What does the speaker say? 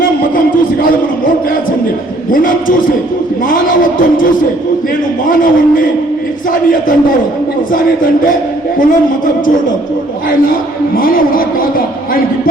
మతం చూసి కాదు మనం ఓటు వేయాల్సింది, గుణం చూసి, మానవత్వం చూసి. నేను మానవుణ్ణి, ఇన్సానియత్ అంటారు. ఇన్సానియత్ అంటే కులం మతం చూడడం. ఆయన మానవుడా కాదా, ఆయనకి.